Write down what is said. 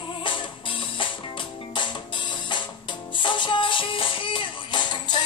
Sunshine, she's here. You can take.